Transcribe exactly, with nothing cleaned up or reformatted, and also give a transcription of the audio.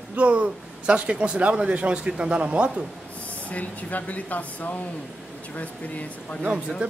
Do... Você acha que é aconselhável nós deixar um inscrito andar na moto? Se ele tiver habilitação e tiver experiência para Não, precisa ter.